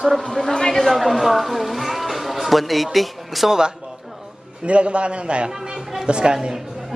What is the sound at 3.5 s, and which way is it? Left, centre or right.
Speech, centre.